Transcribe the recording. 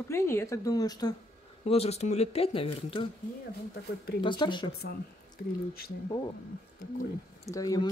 Я так думаю, что возраст ему лет 5, наверное, да? Нет, он такой приличный Постарше? Пацан. Приличный. О, такой. Да, ему.